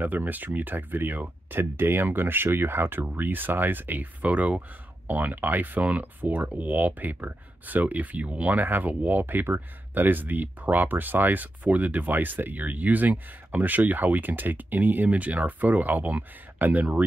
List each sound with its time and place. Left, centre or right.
0.0 s speech: right